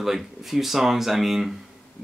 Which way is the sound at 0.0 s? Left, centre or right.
Centre.